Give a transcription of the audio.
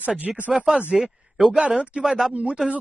Essa dica, você vai fazer, eu garanto que vai dar muito resultado.